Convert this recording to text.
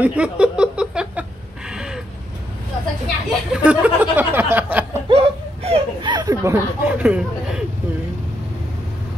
អត់សូវឆ្ងាញ់។ បង។